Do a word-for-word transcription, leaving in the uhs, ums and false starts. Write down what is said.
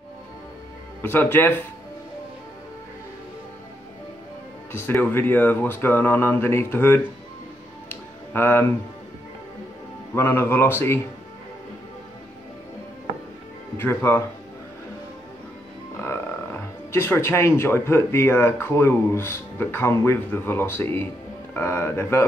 What's up, Jeff? Just a little video of what's going on underneath the hood. Um, running a Velocity dripper. Uh, just for a change, I put the uh, coils that come with the Velocity, uh, they're vertical.